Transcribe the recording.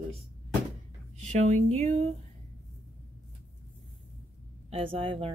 Showing you as I learn.